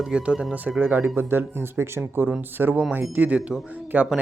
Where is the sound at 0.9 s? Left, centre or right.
Right.